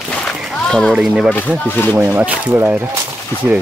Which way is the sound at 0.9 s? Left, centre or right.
Centre.